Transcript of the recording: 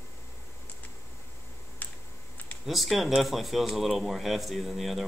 This gun definitely feels a little more hefty than the other